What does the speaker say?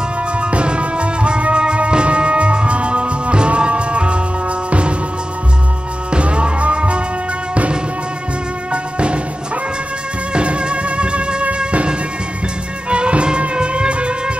(no speech)